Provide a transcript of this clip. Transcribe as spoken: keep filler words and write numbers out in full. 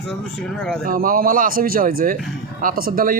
दृष्टिकोन वेगळा झाला. अं, मामा, मला असं विचारायचं आहे, आता सध्याला.